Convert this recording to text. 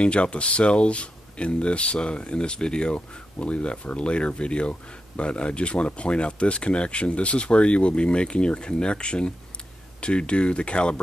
Change out the cells in this video. We'll leave that for a later video, but I just want to point out this connection. This is where you will be making your connection to do the calibration.